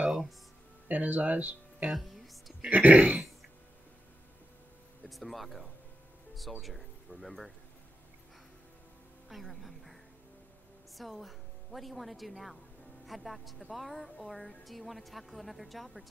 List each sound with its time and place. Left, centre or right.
0.0 s music: centre
0.8 s speech: right
1.9 s speech: centre
2.7 s speech: right
5.0 s a woman's voice: centre
9.3 s speech: centre
11.0 s a woman's voice: centre